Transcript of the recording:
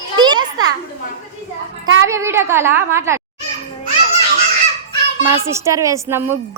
తీస్తా. కావ్య వీడియో కాలా మాట్లాడు. మా సిస్టర్ వేసిన ముగ్గు.